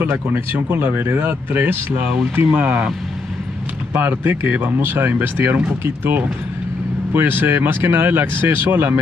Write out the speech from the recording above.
La conexión con la vereda 3, la última parte que vamos a investigar un poquito, pues más que nada el acceso a la